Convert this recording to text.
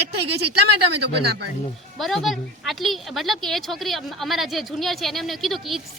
થઈ ગઈ છે એટલા માટે અમે તો ના પાડી. બરોબર, આટલી મતલબ કે એ છોકરી અમારા જે જુનિયર છે એને અમને કીધું કે ઈ.